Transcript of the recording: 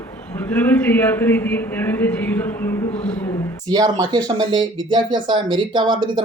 ഉപദ്രവം ചെയ്യാത്ത രീതിയിൽ ഞാൻ എന്റെ ജീവിതം മുന്നോട്ട് കൊണ്ടുപോകും. CR Mahesh MLA വിദ്യാഭ്യാസ മെറിറ്റ് അവാർഡ് വിതരണം.